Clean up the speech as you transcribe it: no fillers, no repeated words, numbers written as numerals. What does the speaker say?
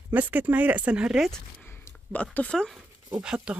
مسكت معي رأسا هريت، بقطفها وبحطها.